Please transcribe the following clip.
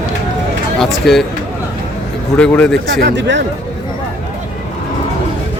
আজকে ঘুরে ঘুরে দেখছি আমরা।